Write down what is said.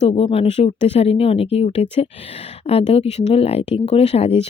তবুও মানুষে উঠতে ছাড়েনি, অনেকেই উঠেছে। আর দেখো কি সুন্দর লাইটিং করে সাজিয়েছে।